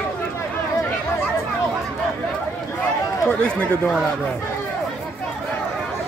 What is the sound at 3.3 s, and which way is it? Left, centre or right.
Speech, centre.